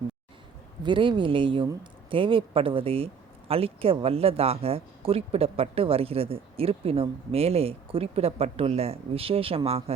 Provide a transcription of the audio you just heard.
விரைவிலேயும் தேவைப்படுவதை அளிக்க வல்லதாக குறிப்பிடப்பட்டு வருகிறது. இருப்பினும் மேலே குறிப்பிடப்பட்டுள்ள விசேஷமாக.